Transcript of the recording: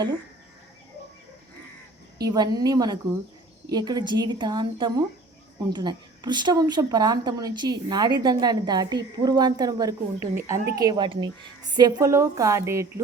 ఇవన్నీ మనకు ఎక్కడ జీవితాంతము ఉంటున్నాయి. పృష్ఠవంశం ప్రాంతం నుంచి నాడీదండాన్ని దాటి పూర్వాంతరం వరకు ఉంటుంది. అందుకే వాటిని సెఫలోకార్డేట్లు.